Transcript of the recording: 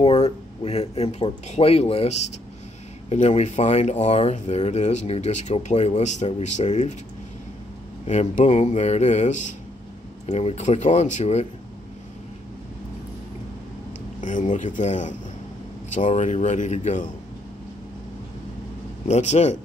We hit import playlist, and then we find our, there it is, NuDisco playlist that we saved. And boom, there it is. And then we click onto it, and look at that. It's already ready to go. That's it.